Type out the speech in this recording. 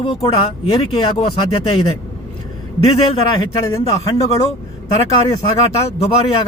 ಕೂಡ ಏರಿಕೆಯಾಗುವ ಸಾಧ್ಯತೆ ಇದೆ. ಡೀಸೆಲ್ ದರ ಹೆಚ್ಚಳದಿಂದ ಹಣ್ಣುಗಳು, ತರಕಾರಿ ಸಾಗಾಟ ದುಬಾರಿಯಾಗ.